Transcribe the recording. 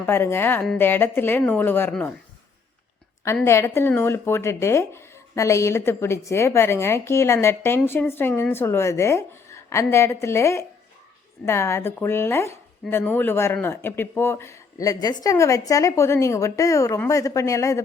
பாருங்கள், அந்த இடத்துல நூல் வரணும். அந்த இடத்துல நூல் போட்டுட்டு நல்லா இழுத்து பிடிச்சி பாருங்கள், கீழே அந்த டென்ஷன் ஸ்ட்ரிங்குன்னு சொல்லுவது அந்த இடத்துல அதுக்குள்ளே இந்த நூல் வரணும். இப்படி இல்லை, ஜஸ்ட் அங்கே வச்சாலே போதும். நீங்கள் விட்டு ரொம்ப இது பண்ணியெல்லாம் இது.